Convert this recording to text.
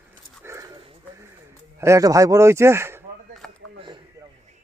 এই একটা ভাইপো রয়েছে।